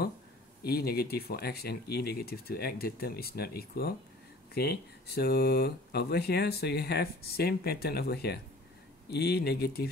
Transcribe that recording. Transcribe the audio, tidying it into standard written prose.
E negative 4x and e negative 2x, the term is not equal. Okay, so over here, so you have same pattern over here, e negative.